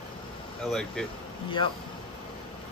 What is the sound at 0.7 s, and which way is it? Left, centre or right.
Speech, centre.